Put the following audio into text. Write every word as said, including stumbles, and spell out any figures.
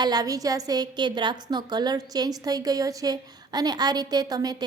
આવી જશે કે દ્રાક્ષનો કલર ચેન્જ થઈ ગયો છે અને આ રીતે તમે.